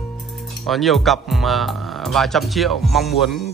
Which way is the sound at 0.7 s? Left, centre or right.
Centre.